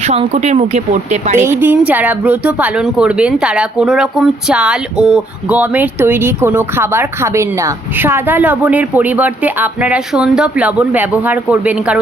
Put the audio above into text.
সংকটের মুখে পড়তে পারে। এই দিন যারা ব্রত পালন করবেন তারা কোনো রকম চাল ও গমের তৈরি কোনো খাবার খাবেন না। সাদা লবণের পরিবর্তে আপনারা সৈন্ধব লবণ ব্যবহার করবেন, কারণ।